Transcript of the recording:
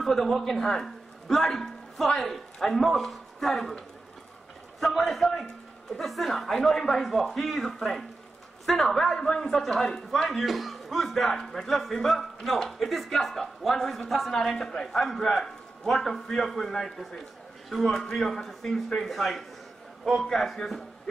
For the work in hand. Bloody, fiery, and most terrible. Someone is coming. It is Cinna. I know him by his walk. He is a friend. Cinna, where are you going in such a hurry? To find you. Who's that? Metellus Cimber? No, it is Casca, one who is with us in our enterprise. I'm glad. What a fearful night this is. Two or three of us have seen strange sights. Oh, Cassius,